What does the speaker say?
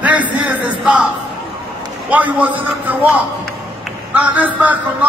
This is the staff. What he was using to walk. Now this man could not.